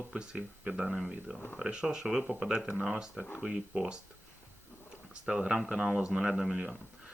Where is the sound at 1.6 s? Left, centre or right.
Centre.